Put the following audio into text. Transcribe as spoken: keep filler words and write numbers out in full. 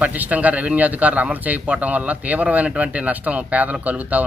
పటిష్టంగా రెవెన్యూ అధికారులు అమలు చేయకపోవడం వల్ల తీవ్రమైనటువంటి నష్టం పేదలకు కలుగుతూ.